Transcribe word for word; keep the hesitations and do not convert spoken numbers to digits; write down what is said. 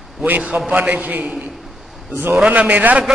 وایي خفه نه شي، زورنه مې درکړه.